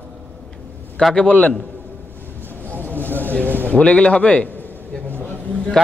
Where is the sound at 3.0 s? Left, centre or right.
Right.